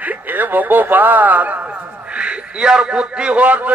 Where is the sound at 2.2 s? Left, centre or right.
Centre.